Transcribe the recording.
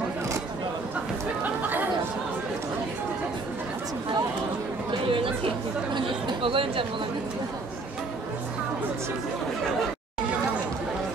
먹었는지 안 먹었는지.